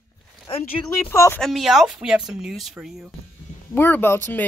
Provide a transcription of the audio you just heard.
And Jigglypuff and Meowth, we have some news for you. We're about to make.